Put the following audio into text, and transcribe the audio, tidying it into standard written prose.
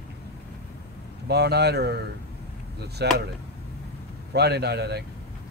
Tomorrow night, or is it Saturday? Friday night, I think.